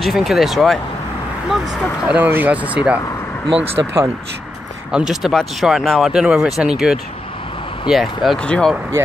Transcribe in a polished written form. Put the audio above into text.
Do you think of this, right? Monster Punch. I don't know if you guys can see that. Monster Punch. I'm just about to try it now. I don't know whether it's any good. Yeah, could you hold? Yeah.